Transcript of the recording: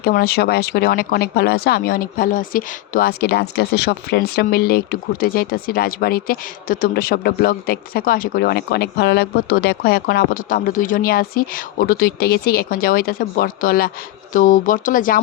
কেমন আছো সবাই? আশা করি অনেক অনেক ভালো আছো। আমি অনেক ভালো আছি। তো আজকে ডান্স ক্লাসে সব ফ্রেন্ডসরা মিললে একটু ঘুরতে যাইতাছি রাজবাড়িতে। তো তোমরা সবটা ব্লগ দেখতে থাকো, আশা করি অনেক অনেক ভালো লাগবো। তো দেখো এখন আপাতত আমরা দুইজনই আছি, অটো তো উঠতে গেছি, এখন যাওয়া হইতাছে বটতলা। তো বটতলা।